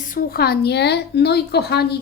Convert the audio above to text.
Słuchanie. No i kochani,